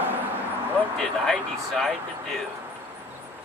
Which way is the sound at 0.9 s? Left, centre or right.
Centre.